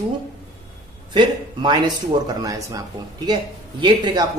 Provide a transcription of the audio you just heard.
2 फिर -2 और करना है इसमें आपको, ठीक है। ये ट्रिक आपको।